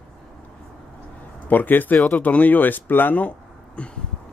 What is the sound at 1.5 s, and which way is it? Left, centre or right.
Speech, left.